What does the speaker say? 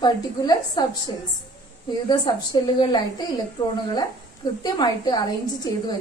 Particular subshells. വിവിധ സബ്ഷെല്ലുകളിലായിട്ട് ഇലക്ട്രോണുകളെ കൃത്യമായിട്ട് arrange ചെയ്ത്.